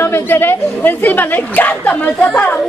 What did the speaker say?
No me enteré. Encima le encanta maltratar a